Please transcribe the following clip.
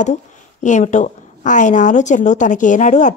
ఏమిటో ఆయన ఆలోచనలు తనకేనాడు.